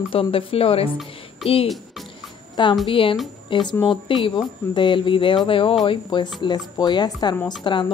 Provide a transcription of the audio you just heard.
Montón de flores y también es motivo del video de hoy, pues les voy a estar mostrando.